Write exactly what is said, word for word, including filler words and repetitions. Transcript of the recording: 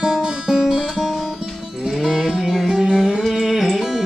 (no speech)